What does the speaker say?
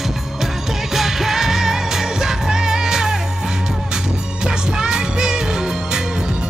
I think you're crazy, just like me.